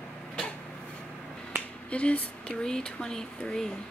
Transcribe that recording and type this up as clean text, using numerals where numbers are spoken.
It is 3:23.